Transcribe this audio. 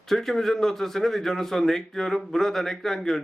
Türkümüzün notasını videonun sonuna ekliyorum. Buradan ekran görüntüsü.